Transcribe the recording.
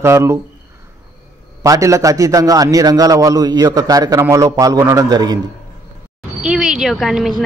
కళాకారులు, పార్టీలకు అతీతంగా అన్ని రంగాల వాళ్ళు ఈ యొక్క కార్యక్రమంలో పాల్గొనడం జరిగింది. ఈ వీడియో కానీ మీకు